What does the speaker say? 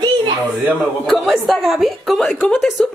Mordida me lo voy a comer. ¿Cómo está, Gaby? ¿Cómo te supo?